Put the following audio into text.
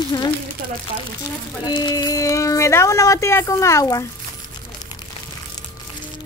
Y me da una botella con agua.